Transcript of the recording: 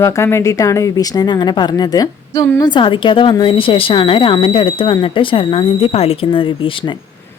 ഒഴിവാക്കാൻ വേണ്ടിയിട്ടാണ് വിഭീഷണൻ അങ്ങനെ പറഞ്ഞത്. ഇതൊന്നും സാധിക്കാതെ വന്നതിന് ശേഷമാണ് രാമന്റെ അടുത്ത് വന്നിട്ട് ശരണാനിധി പാലിക്കുന്നത് വിഭീഷണൻ.